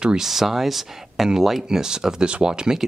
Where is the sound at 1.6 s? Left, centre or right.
Centre.